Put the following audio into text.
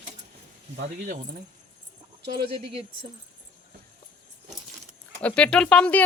বাদিকে যাবো তো নাকি? চলো যেদিকে ইচ্ছা। ওই পেট্রোল পাম্প দিয়ে।